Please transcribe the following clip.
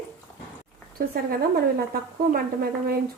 చూసారు కదా, మనం ఇలా తక్కువ మంట మీద వేయించుకుంటే.